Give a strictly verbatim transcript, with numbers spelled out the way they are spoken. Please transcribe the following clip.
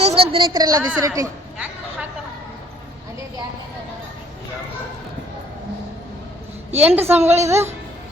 ತಿನ್ನೈತಿರಲ್ಲ ಬಿಸಿ ರೊಟ್ಟಿ. ಏನ್ರಿ ಸ್ವಾಮಿಗಳು ಇದು?